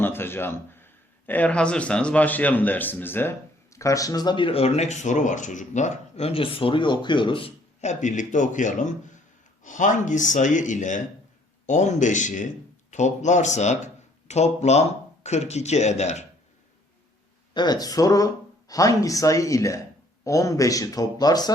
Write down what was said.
Anlatacağım. Eğer hazırsanız başlayalım dersimize. Karşınızda bir örnek soru var çocuklar. Önce soruyu okuyoruz. Hep birlikte okuyalım. Hangi sayı ile 15'i toplarsak toplam 42 eder? Evet, soru hangi sayı ile 15'i toplarsak